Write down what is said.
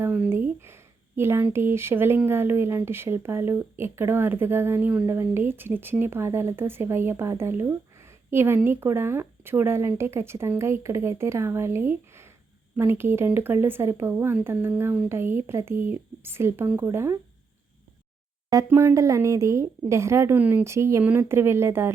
ఉంది. ఇలాంటి శివలింగాలు, ఇలాంటి శిల్పాలు ఎక్కడో అరుదుగా కానీ ఉండవండి. చిన్ని చిన్ని పాదాలతో శివయ్య పాదాలు ఇవన్నీ కూడా చూడాలంటే ఖచ్చితంగా ఇక్కడికైతే రావాలి. మనకి రెండు కళ్ళు సరిపోవు, అంత అందంగా ఉంటాయి ప్రతి శిల్పం కూడా. లక్మాండల్ అనేది డెహ్రాడూన్ నుంచి యమునోత్రి వెళ్ళే దారిలో.